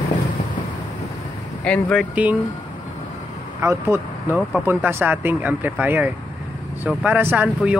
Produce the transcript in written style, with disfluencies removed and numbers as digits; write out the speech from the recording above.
Inverting output, no, papunta sa ating amplifier. So para saan po yung